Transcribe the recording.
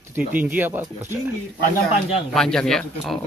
Tinggi apa? Tinggi, panjang-panjang. Panjang ya. Oh.